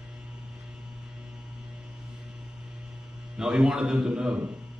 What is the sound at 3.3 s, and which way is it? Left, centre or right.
A man's voice, centre.